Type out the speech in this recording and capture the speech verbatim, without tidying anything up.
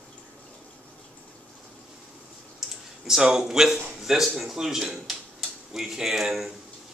And so with this conclusion, we can